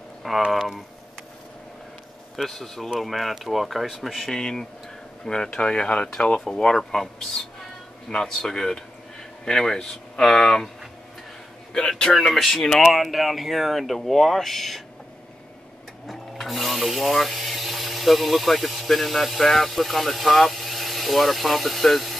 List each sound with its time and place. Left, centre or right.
0.2 s speech: centre
2.3 s speech: centre
4.3 s speech: centre
6.8 s speech: centre
11.9 s speech: centre
16.1 s speech: centre